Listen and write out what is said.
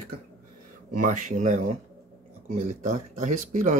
O machinho neon, olha como ele tá respirando.